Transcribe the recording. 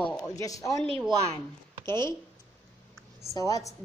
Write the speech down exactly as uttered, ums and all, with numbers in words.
Just only one. Okay? So what's